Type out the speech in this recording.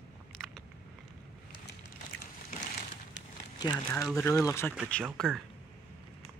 Yeah, that literally looks like the Joker.